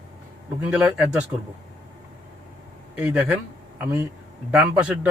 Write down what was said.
Looking glass adjust করব। এই দেখেন, আমি ডান পাশেরটা।